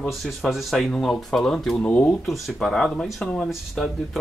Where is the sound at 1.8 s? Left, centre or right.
Centre.